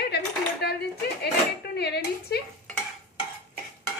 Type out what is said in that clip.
এটা আমি তুয়োর ডাল দিচ্ছি, এটাকে একটু নেড়ে নিচ্ছি।